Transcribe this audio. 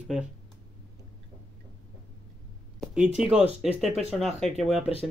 Ver. Y chicos, este personaje que voy a presentar.